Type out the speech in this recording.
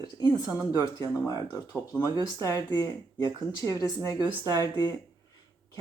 İnsanın dört yanı vardır. Topluma gösterdiği, yakın çevresine gösterdiği,